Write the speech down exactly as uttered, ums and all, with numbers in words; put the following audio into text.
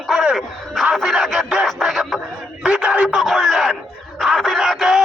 করে হাসিনাকে দেশ থেকে বিতাড়িত করলেন। হাসিনাকে।